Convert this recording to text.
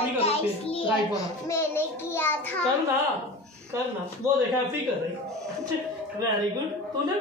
इसलिए मैंने किया था। करना करना, वो देखा एफी कर रही। वेरी गुड तूने।